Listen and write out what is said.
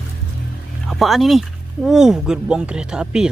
Apaan ini? Gerbong kereta api.